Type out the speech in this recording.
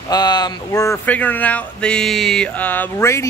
We're figuring out the radio.